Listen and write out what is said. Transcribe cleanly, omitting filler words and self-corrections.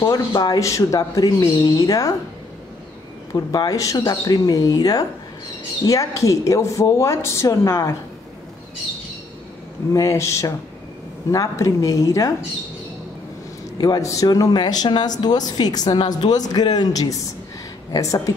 Por baixo da primeira, por baixo da primeira, e aqui eu vou adicionar mecha na primeira, eu adiciono mecha nas duas fixas, nas duas grandes. Essa